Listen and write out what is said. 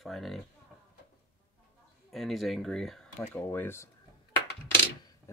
Find any. And he's angry, like always.